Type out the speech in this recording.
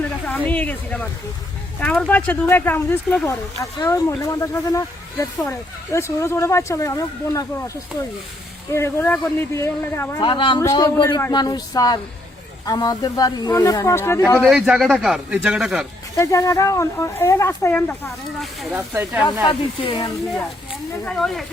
কাছে আমি গেছিলাম আর কি। তা আমার বাচ্চা দুটো একটা আমাদের স্কুলে পড়ে, একটা ওই মহিলা মাদ্রাসা আছে না যে পড়ে, ওই ছোটো ছোটো বাচ্চা লই আমি বন্যার পর অসুস্থ হয়ে যাই। এ করে একবার নিয়ে দিয়ে লাগে আবার স্যার, আমরাও গরিব মানুষ স্যার, আমাদের বাড়ি অনেক কষ্ট। এখন এই জায়গাটা কার? এই জায়গাটা কার? এই জায়গাটা এই রাস্তায় এমন স্যার, এই রাস্তায়। রাস্তা দিছে এখান দিয়া। ওই।